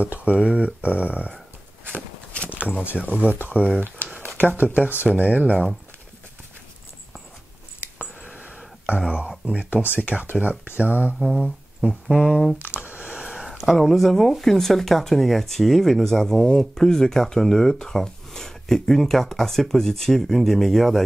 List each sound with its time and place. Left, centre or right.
0.0 s speech: right
2.0 s walk: left
2.8 s speech: right
7.8 s a sound: right
9.5 s speech: right
11.1 s speech: centre
12.5 s a sound: right
13.2 s speech: centre